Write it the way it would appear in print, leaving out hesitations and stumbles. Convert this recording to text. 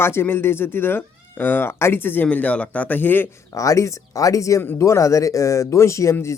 5 ml द्यायचं तिथं 2.5च ml द्यावं लागतं. आता हे अडीच अडीच 2200 mg.